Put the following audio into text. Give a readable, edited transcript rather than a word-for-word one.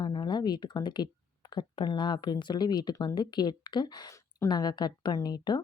அதனால் வீட்டுக்கு வந்து கேக் கட் பண்ணலாம் அப்படின்னு சொல்லி வீட்டுக்கு வந்து கேக்கு நாங்கள் கட் பண்ணிட்டோம்.